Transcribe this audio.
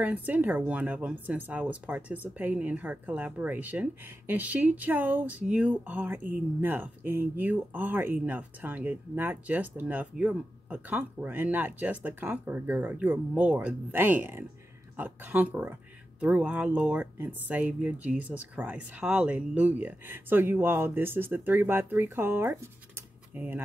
And send her one of them since I was participating in her collaboration. And she chose You Are Enough. And you are enough, Tonya. Not just enough. You're a conqueror, and not just a conqueror, girl. You're more than a conqueror through our Lord and Savior, Jesus Christ. Hallelujah. So you all, this is the 3x3 card. And